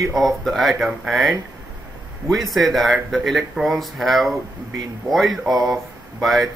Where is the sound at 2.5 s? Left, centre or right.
Centre.